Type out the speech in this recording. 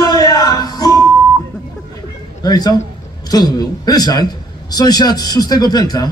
No i co? Kto to był? Ryszard, sąsiad z szóstego piętra.